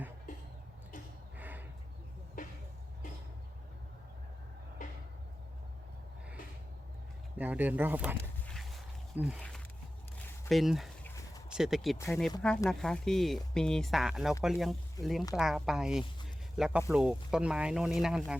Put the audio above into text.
เดี๋ยวเดินรอบก่อน เป็น เศรษฐกิจภายในบ้านนะคะ ที่มีสระเราก็เลี้ยงปลาไป แล้วก็ปลูกต้นไม้โน่นนี่นั่นนะ